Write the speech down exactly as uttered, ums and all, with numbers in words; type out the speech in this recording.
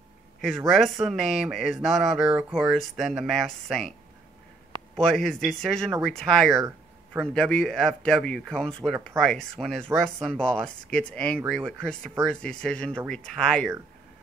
His wrestling name is none other, of course, than the Masked Saint. But his decision to retire from W F W comes with a price when his wrestling boss gets angry with Christopher's decision to retire.